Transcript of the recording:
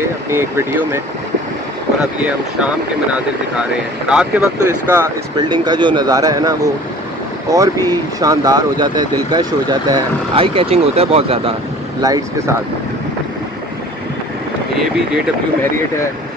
अपनी एक वीडियो में, और अब ये हम शाम के मनाजिर दिखा रहे हैं। रात के वक्त तो इस बिल्डिंग का जो नज़ारा है ना वो और भी शानदार हो जाता है, दिलकश हो जाता है, आई कैचिंग होता है बहुत ज़्यादा लाइट्स के साथ। ये भी JW Marriott है।